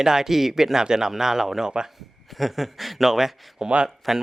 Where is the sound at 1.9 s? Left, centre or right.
Centre.